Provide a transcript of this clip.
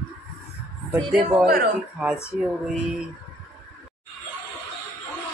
Birthday boy की खांसी हो गई।